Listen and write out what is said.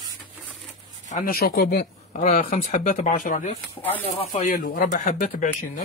عندنا شوكوبون راه خمس حبات ب10,000، وعندنا الرافايلو ربع حبات ب20,000.